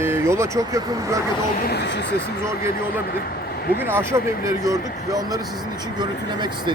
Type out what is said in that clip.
Yola çok yakın bir bölgede olduğumuz için sesim zor geliyor olabilir. Bugün ahşap evleri gördük ve onları sizin için görüntülemek istedik.